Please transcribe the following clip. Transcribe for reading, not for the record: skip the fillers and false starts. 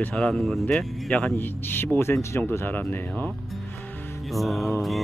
자란 건데 약 한 15cm 정도 자랐네요.